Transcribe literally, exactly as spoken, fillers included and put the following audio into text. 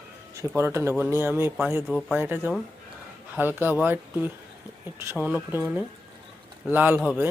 সেই পাউডারটা নেবো, নিয়ে আমি পানিতে দেবো। পানিটা যেমন হালকা বা একটু একটু সামান্য পরিমাণে লাল হবে।